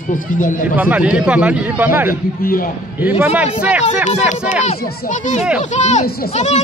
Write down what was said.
Il est pas mal, il est pas mal, il est pas mal. Il est pas mal, serre, serre, serre, serre. Serre.